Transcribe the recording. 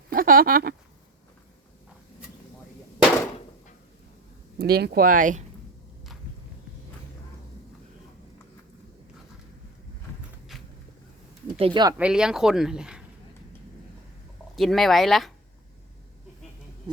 เลี้ยงควาย แต่ยอดไว้เลี้ยงคนน่ะแหละ กินไม่ไหวละ